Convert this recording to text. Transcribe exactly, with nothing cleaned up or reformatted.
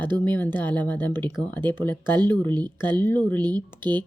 அதுவுமே வந்து அளவாக தான் பிடிக்கும். அதே போல் கல் உருளி கல் உருளி கேக்.